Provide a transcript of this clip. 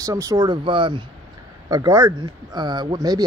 Some sort of a garden, maybe.